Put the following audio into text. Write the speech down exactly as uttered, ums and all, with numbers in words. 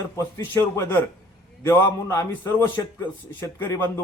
पस्तीसशे रुपये दर द्यावा म्हणून आम्ही सर्व शेतक शेतकरी बंधू.